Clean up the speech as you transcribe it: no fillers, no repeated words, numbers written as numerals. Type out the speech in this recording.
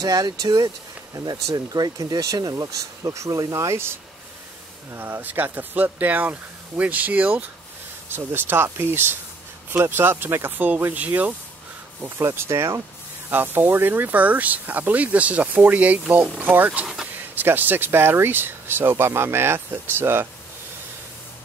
Added to it, and that's in great condition and looks really nice. It's got the flip down windshield, so this top piece flips up to make a full windshield or flips down. Forward and reverse. I believe this is a 48 volt cart. It's got 6 batteries, so by my math it's